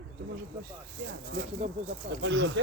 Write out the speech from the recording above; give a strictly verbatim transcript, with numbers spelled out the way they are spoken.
To może coś. Jeszcze dobrze zapaliło się?